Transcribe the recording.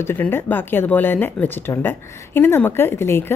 കൊടുത്തിട്ടുണ്ട്, ബാക്കി അതുപോലെ തന്നെ വെച്ചിട്ടുണ്ട്. ഇനി നമുക്ക് ഇതിലേക്ക്